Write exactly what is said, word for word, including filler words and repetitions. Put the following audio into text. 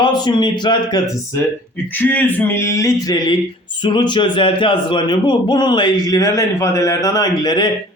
Kalsiyum nitrat katısı iki yüz mililitrelik sulu çözelti hazırlanıyor. Bu bununla ilgili verilen ifadelerden hangileri